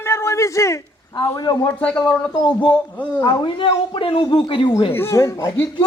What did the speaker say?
મેં રોવી છે. આ ઓલો મોટરસાયકલ વાળો નતો ઊભો, આ ઉઈને ઉપડીને ઊભું કર્યું હે. જોઈને ભાગી જ ગયો.